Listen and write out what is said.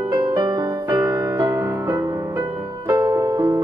(no speech)